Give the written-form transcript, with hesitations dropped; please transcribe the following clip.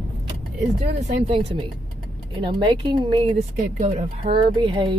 Is doing the same thing to me. You know, making me the scapegoat of her behavior.